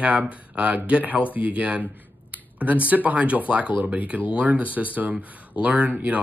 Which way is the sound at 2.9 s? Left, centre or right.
Right.